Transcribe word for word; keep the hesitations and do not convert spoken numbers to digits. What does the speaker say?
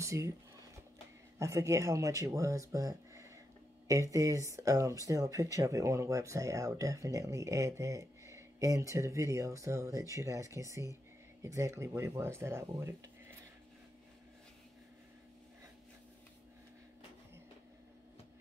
Suit. I forget how much it was, but if there's um, still a picture of it on the website, I'll definitely add that into the video so that you guys can see exactly what it was that I ordered.